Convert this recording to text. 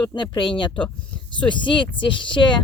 Тут не прийнято. Сусідці ще.